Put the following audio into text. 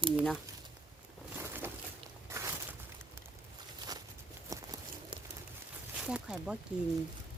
ดีเนาะ แต่ข่อยบ่กิน